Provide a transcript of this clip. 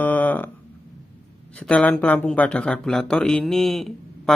Setelan pelampung pada karburator ini.